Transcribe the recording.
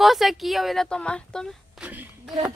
Sequía voy a ir a tomar, tome.